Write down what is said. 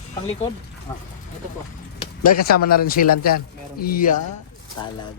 Panglikod? Ito po. May kasama na rin sealant yan. Meron. Iya. Talaga.